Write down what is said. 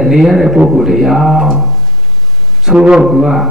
နေရတဲ့ပုဂ္ဂိုလ်တယောက်ဆိုတော့ သူက